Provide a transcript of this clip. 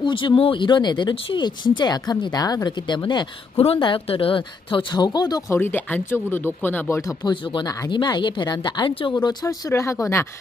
우주목 이런 애들은 추위에 진짜 약합니다. 그렇기 때문에 그런 다육들은 적어도 거리대 안쪽으로 놓거나 뭘 덮어주거나 아니면 아예 베란다 안쪽으로 철수를 하거나.